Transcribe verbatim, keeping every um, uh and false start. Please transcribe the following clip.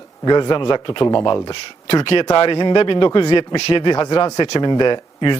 gözden uzak tutulmamalıdır. Türkiye tarihinde bin dokuz yüz yetmiş yedi Haziran seçiminde yüzde